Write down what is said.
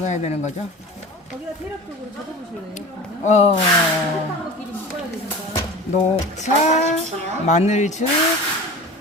해야 되는 거죠? 거기다 대략적으로 적어보실래요? 그러면? 비슷한 것끼리 묶어야 되니까. 녹차, 마늘즙.